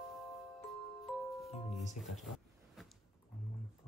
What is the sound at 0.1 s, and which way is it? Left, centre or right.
Glockenspiel, centre.